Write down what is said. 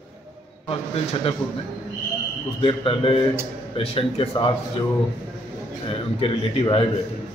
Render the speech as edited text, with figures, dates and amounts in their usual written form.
Hospital Chhatarpur में कुछ देर पहले पेशेंट के साथ जो उनके रिलेटिव आए हुए थे।